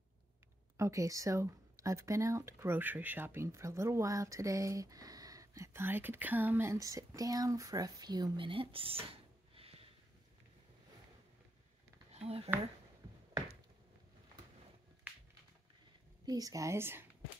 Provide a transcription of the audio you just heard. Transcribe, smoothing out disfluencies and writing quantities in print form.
Okay, so I've been out grocery shopping for a little while today. I thought I could come and sit down for a few minutes. However, these guys.